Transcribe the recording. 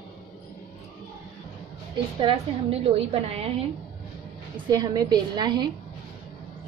इस तरह से हमने लोई बनाया है, इसे हमें बेलना है।